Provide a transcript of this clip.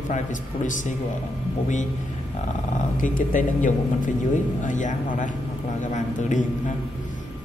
Privacy policy của Mobi, cái tên ứng dụng của mình phía dưới dán vào đây, hoặc là các bạn tự điền ha.